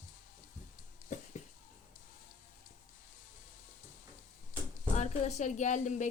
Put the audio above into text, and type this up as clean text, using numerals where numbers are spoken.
Arkadaşlar geldim.